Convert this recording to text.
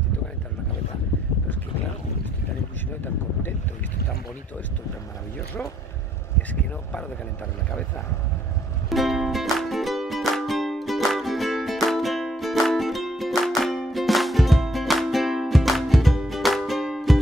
Intento calentar la cabeza, pero es que claro, estoy tan ilusionado y tan contento y estoy tan bonito esto y tan maravilloso, que es que no paro de calentar la cabeza.